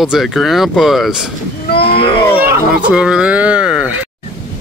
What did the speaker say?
At Grandpa's. No! That's over there.